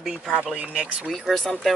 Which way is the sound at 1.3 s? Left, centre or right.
Centre.